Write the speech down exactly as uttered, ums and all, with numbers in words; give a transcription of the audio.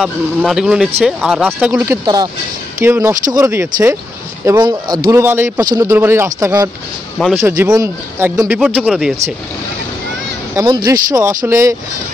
মাটিগুলো নিচ্ছে আর রাস্তাগুলোকে তারা কীভাবে নষ্ট করে দিয়েছে এবং ধুলোবালি, প্রচণ্ড ধুলোবালি রাস্তাঘাট মানুষের জীবন একদম বিপর্যয় করে দিয়েছে। এমন দৃশ্য আসলে।